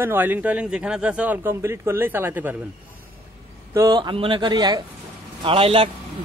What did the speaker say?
Oiling টয়েলিং যেখানে যাচ্ছে all complete করলেই চালাতে পারবেন। তো আমি মনে করি 2.5 লাখ।